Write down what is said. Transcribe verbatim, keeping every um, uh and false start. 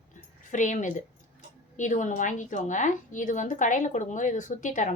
Frame இது. இது ஒன்று வாங்கிக்கோங்க. இது வந்து கடையில் கொடுக்கும்போது இது சுற்றி தர.